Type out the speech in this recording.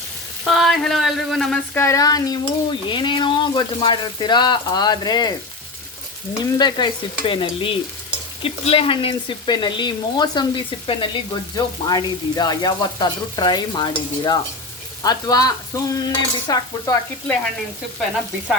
Hi, hello, ಎಲ್ರಿಗೂ ನಮಸ್ಕಾರ. ನೀವು ಏನೇನೋ ಗೊಜ್ಜು ಮಾಡಿರ್ತೀರ, ಆದರೆ ನಿಂಬೆಕಾಯಿ ಸಿಪ್ಪೆನಲ್ಲಿ, ಕಿತ್ತಳೆ ಹಣ್ಣಿನ ಸಿಪ್ಪೆನಲ್ಲಿ, ಮೋಸಂಬಿ ಸಿಪ್ಪೆನಲ್ಲಿ ಗೊಜ್ಜು ಮಾಡಿದ್ದೀರಾ? ಯಾವತ್ತಾದರೂ ಟ್ರೈ ಮಾಡಿದ್ದೀರಾ? ಅಥವಾ ಸುಮ್ಮನೆ ಬಿಸಾಕ್ಬಿಟ್ಟು ಆ ಕಿತ್ತಳೆ ಹಣ್ಣಿನ ಸಿಪ್ಪೆನ?